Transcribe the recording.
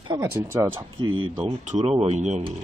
파가 진짜 잡기 너무 더러워, 인형이.